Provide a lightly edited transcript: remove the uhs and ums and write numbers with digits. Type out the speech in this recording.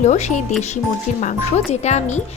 সেই দেশি মুরগির মাংস, যেটা আমি